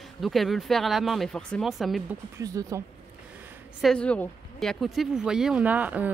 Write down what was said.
Donc elle veut le faire à la main, mais forcément, ça met beaucoup plus de temps. 16 €. Et à côté, vous voyez, on a